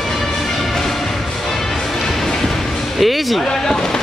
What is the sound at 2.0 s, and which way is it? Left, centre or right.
Music, centre.